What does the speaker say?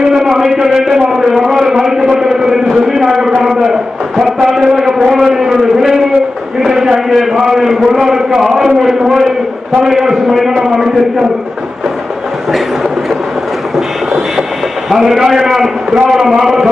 அமைக்க வேண்டும், அவருடைய வரலாறு மறைக்கப்பட்டிருக்கிறது என்று சொல்லி நாங்கள் கடந்த 10 ஆண்டுகளாக போராடியதனுடைய விளைவு இன்றைக்கு அங்கே மாவீரர் கொள்ளாருக்கு 6 கோடி ரூபாயில் தமிழக அரசு மணிமண்டபம் அமைத்திருக்கிறது. அதற்காக நான் திராவிட மாடல்.